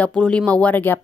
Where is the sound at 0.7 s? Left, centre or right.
Left.